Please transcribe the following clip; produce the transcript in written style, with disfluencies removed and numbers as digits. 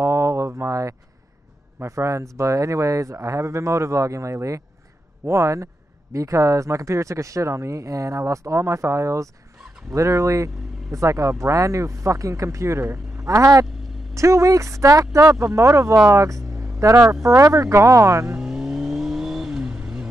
All of my friends. But anyways, I haven't been motovlogging lately. One, because my computer took a shit on me and I lost all my files. Literally, it's like a brand new fucking computer. I had 2 weeks stacked up of motovlogs that are forever gone.